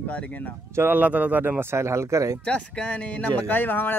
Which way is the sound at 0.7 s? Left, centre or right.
Right.